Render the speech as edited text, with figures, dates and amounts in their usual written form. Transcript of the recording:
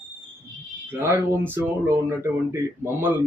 నాగవంశంలో ఉన్నటువంటి మమ్మల్ని.